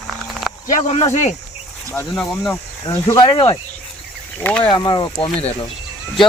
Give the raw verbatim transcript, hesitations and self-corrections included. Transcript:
ક્યાં ગામનો છે? બાજુના ગામનો. શું કરે છે ભાઈ? ઓય, અમારો કોમી રહેલો. જે.